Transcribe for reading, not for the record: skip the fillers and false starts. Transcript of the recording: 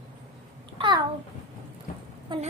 Oh.